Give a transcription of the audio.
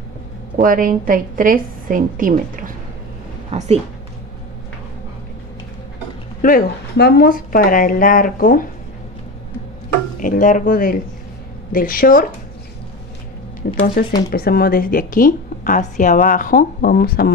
43 centímetros, así. Luego vamos para el largo del short. Entonces empezamos desde aquí hacia abajo, vamos a